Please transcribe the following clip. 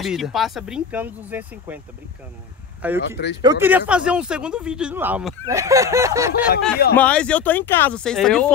Acho que passa brincando 250, brincando, mano. Aí eu queria fazer um segundo vídeo lá, mano. Aqui, ó. Mas eu tô em casa, você está de